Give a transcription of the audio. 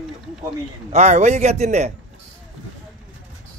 Who come in? All right, what you get in there?